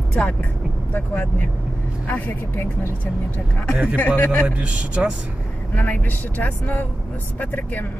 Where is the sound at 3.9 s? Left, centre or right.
Left.